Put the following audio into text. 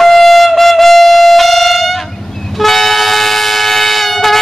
(no speech)